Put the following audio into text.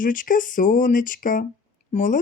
Жучка сонечка.